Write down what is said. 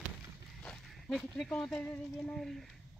Me explico cómo te de lleno el.